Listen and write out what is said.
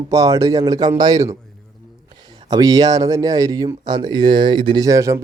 പാട് ഞങ്ങൾ കണ്ടായിരുന്നു. അപ്പോൾ ഈ ആന തന്നെ ആയിരിക്കും ഇതിന് ശേഷം.